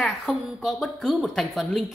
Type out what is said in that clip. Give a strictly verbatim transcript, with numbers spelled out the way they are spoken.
Không có bất cứ một thành phần linh.